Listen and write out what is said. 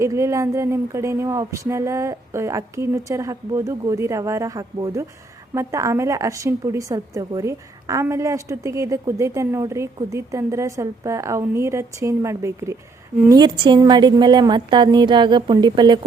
ಇರಲಿಲ್ಲ ಅಂದ್ರೆ ನಿಮ್ಮ ಕಡೆ ನೀವು ಆಪ್ಷನಲ್ ಅಕ್ಕಿ ನುಚ್ಚರ ಹಾಕ್ಬೋದು, ಗೋಧಿ ರವಾರ ಹಾಕ್ಬೋದು. ಮತ್ತು ಆಮೇಲೆ ಅರ್ಶಿನ ಪುಡಿ ಸ್ವಲ್ಪ ತಗೋರಿ. ಆಮೇಲೆ ಅಷ್ಟೊತ್ತಿಗೆ ಇದು ಕುದ್ದೈತನ್ ನೋಡ್ರಿ. ಕುದೀತಂದ್ರೆ ಸ್ವಲ್ಪ ಅವು ನೀರು ಚೇಂಜ್ ಮಾಡ್ಬೇಕ್ರಿ. ನೀರು ಚೇಂಜ್ ಮಾಡಿದ್ಮೇಲೆ ಮತ್ತು ಆ ನೀರಾಗ ಪುಂಡಿ ಪಲ್ಯ.